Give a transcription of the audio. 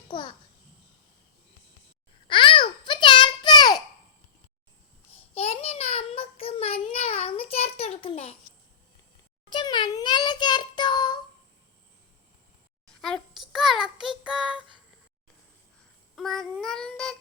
ആ ഉപ്പ് ചേർത്ത്. ഇനി നമുക്ക് മഞ്ഞളാണ് ചേർത്ത് കൊടുക്കണ്ടേ. കുറച്ച് മഞ്ഞൾ ചേർത്തോ. ഇളക്കിക്കോ ഇളക്കിക്കോ. മഞ്ഞളിന്റെ.